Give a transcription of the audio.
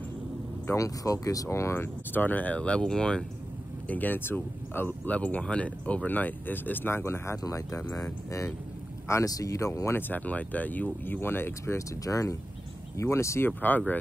Don't focus on starting at level 1 and getting to a level 100 overnight. It's not going to happen like that, man. And honestly, you don't want it to happen like that. You want to experience the journey. You want to see your progress.